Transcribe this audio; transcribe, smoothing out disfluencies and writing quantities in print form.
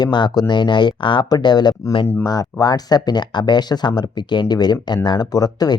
ലഭ്യമാക്കുന്നതിനായി app ഡെവലപ്പർമാർ വാട്സ്ആപ്പിന് അപേക്ഷ സമർപ്പിക്കേണ്ടി വരും എന്നാണ് പുറത്തുവരുന്ന.